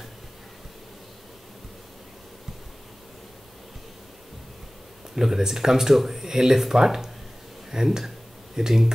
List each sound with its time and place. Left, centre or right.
5.1 s speech: centre